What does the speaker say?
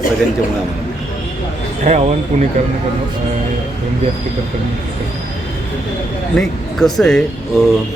सगळ्यांच्यामुळे आम्हाला मिळालं. हे आव्हान पुणेकरांना करणं, MB करणार? नाही, कसं आहे.